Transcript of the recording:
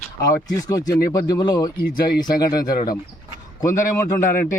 ఆ తీసుకొచ్చే నేపథ్యంలో ఈ సంఘటన జరగడం. కొందరు ఏమంటున్నారంటే.